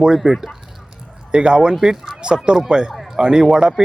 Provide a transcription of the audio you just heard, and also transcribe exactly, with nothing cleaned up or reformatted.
पोळीपीठ हे घावणपीठ सत्तर रुपये आणि वडापीठ.